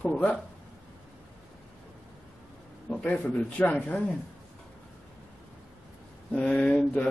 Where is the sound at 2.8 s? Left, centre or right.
Centre.